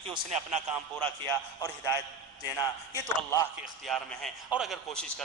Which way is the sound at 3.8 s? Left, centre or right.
Centre.